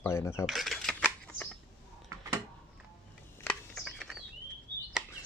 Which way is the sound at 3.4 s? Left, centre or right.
Centre.